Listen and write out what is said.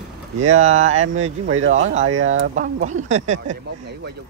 Vậy em chuẩn bị đồ rồi bấm bấm. Vậy mốt nghỉ quay.